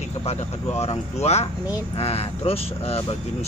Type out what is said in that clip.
Kepada kedua orang tua. Amin. Nah, terus bagi.